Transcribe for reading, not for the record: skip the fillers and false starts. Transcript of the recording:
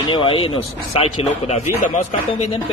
Pneu aí no site louco da vida, mas os caras estão vendendo.